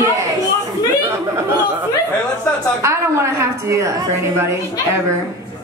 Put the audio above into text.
Hey, let's not talk. I don't want to have to do that for anybody, ever.